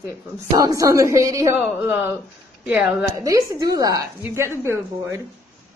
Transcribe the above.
It from songs on the radio, lol. Yeah, they used to do that. You get the Billboard.